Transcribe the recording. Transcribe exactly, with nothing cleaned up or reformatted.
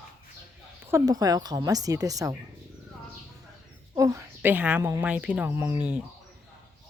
คนบ่ค่อยเอาข้าวมาสีแต่เช้า โอ้ ไปหาหม้องใหม่พี่น้องหม้องนี้